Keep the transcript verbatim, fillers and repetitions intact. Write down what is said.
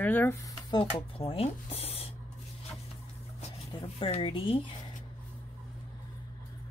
There's our focal point. Little birdie.